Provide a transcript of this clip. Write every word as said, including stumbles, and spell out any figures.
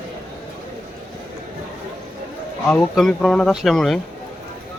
आवक कमी प्रमाणात असल्यामुळे.